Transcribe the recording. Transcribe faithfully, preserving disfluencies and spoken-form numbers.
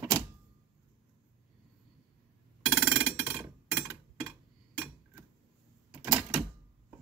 (no speech)